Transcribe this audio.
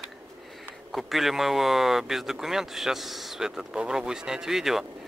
Купили мы его без документов. Сейчас попробую снять видео.